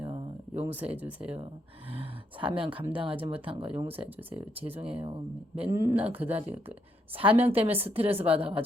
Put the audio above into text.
용서해 주세요. 사명 감당하지 못한 거 용서해 주세요. 죄송해요. 맨날 그 다리 사명 때문에 스트레스 받아가지고.